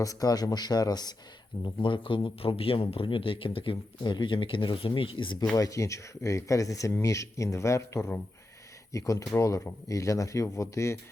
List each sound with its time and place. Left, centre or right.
0.0 s speech: left
1.6 s speech: left
5.5 s speech: left